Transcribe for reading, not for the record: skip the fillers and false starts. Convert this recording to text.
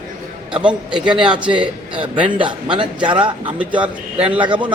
এবং এখানে আছে ভেন্ডার, মানে যারা, আমি তো আর ট্রেন লাগাবো না।